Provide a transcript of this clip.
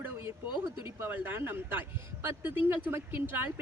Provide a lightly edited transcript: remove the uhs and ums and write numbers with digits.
உயிர் போக துடிப்பவள் தான் நம் தாய். 10 திங்கள் சுமக்கின்றாள்.